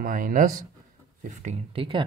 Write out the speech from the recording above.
-15, ठीक है।